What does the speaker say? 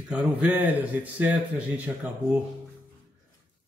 Ficaram velhas, etc. A gente acabou.